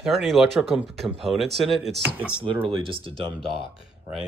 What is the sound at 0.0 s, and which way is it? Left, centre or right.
Speech, centre.